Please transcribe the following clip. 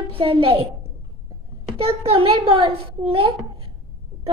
पसंद आई तो comment box में।